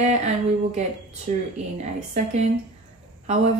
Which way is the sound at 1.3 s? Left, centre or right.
Right.